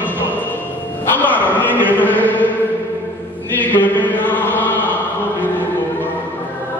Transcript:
Amara m na ị ga-eme ya, obi dị m mma.